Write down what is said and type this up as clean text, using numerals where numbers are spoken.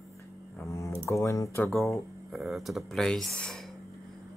I'm going to go to the place.